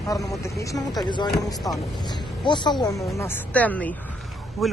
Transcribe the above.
Гарному технічному та візуальному стану. По салону у нас темний.